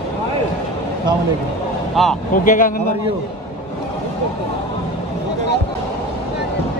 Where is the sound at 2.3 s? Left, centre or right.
Left.